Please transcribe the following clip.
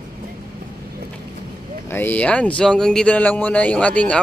Ayan, so hanggang dito na lang muna yung ating